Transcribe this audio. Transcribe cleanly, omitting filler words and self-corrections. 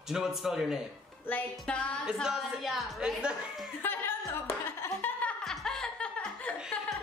Do you know what to spell your name? Like Natalia, right? I don't know.